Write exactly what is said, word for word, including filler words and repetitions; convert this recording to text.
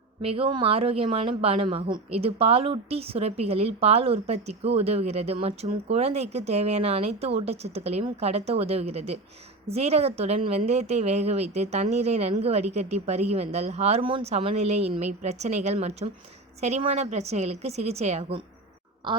மிகவும் ஆரோக்கியமான பானமாகும். இது பாலூட்டி சுரப்பிகளில் பால் உற்பத்திக்கு உதவுகிறது மற்றும் குழந்தைக்கு தேவையான அனைத்து ஊட்டச்சத்துக்களையும் கடத்த உதவுகிறது. சீரகத்துடன் வெந்தயத்தை வேக வைத்து தண்ணீரை நன்கு வடிகட்டி பருகி வந்தால் ஹார்மோன் சமநிலையின்மை பிரச்சனைகள் மற்றும் செரிமான பிரச்சனைகளுக்கு சிகிச்சையாகும்.